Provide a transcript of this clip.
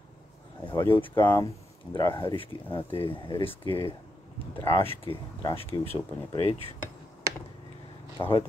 Je hladoučká, ty rysky, drážky už jsou úplně pryč. Tahle